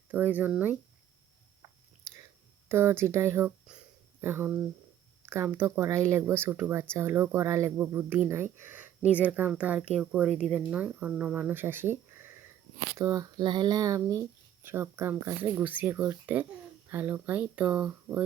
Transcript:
তো ওই জন্যই। তো যেটাই হোক, এখন কাম তো করাই লাগবো, ছোটো বাচ্চা হলেও করা লাগবো, বুদ্ধি নাই। নিজের কাম তো আর কেউ করে দিবেন নয়, অন্য মানুষ আসি। তো লাহে লাহে আমি সব কাম কাজে গুছিয়ে করতে ভালো পাই। তো ওই।